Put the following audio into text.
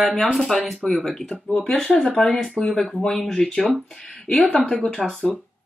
Miałam zapalenie spojówek i to było pierwsze zapalenie spojówek w moim życiu i od tamtego czasu.